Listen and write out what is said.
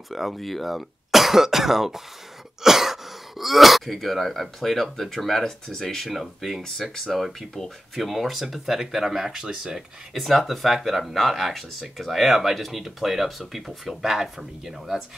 Okay, good. I played up the dramatization of being sick so people feel more sympathetic that I'm actually sick. It's not the fact that I'm not actually sick, because I am. I just need to play it up so people feel bad for me, you know.